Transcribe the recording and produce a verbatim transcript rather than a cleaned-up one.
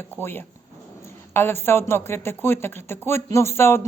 Критикує. Але все одно критикують, не критикують, але все одно.